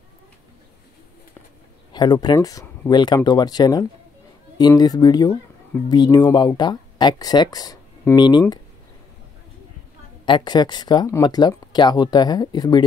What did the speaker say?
Hello friends, welcome to our channel. In this video we know about a XX meaning. XX का मतलब क्या होता है इस वीडियो।